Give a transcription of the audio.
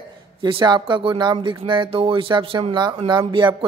जैसे आपका कोई नाम लिखना है तो वो हिसाब से हम नाम भी आपको।